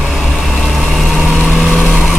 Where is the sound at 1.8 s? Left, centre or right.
Left.